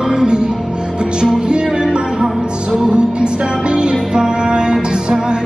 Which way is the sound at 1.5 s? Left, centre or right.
Right.